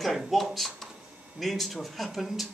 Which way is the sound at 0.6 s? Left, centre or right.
Centre.